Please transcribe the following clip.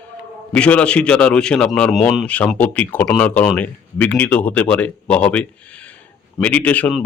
বৃষরাশি যারা রয়েছেন, আপনার মন সাম্প্রতিক ঘটনার কারণে বিঘ্নিত হতে পারে বা হবে। মেডিটেশন।